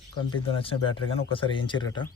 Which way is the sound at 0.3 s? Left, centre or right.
Centre.